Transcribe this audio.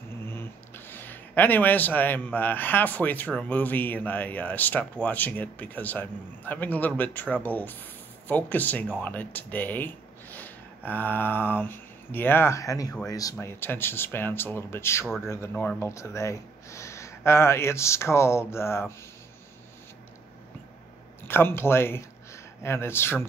Anyways, I'm halfway through a movie and I stopped watching it because I'm having a little bit trouble focusing on it today. Yeah, anyways, my attention span's a little bit shorter than normal today. It's called Come Play, and it's from